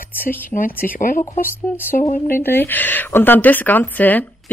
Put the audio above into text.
80, 90 Euro kosten, so um den Dreh. Und dann das Ganze.